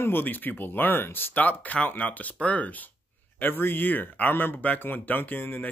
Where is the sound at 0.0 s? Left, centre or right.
Left.